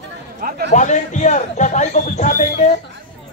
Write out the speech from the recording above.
Volunteer चटाई को बिछा देंगे।